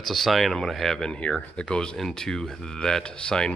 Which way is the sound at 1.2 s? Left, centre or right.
Left.